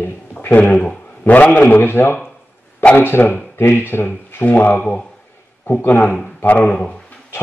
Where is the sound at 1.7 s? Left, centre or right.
Left.